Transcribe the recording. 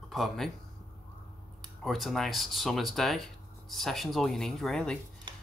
Pardon me. Or it's a nice summer's day. Session's all you need, really.